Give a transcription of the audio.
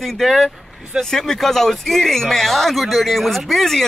There simply because I was eating, my hands were dirty and was busy.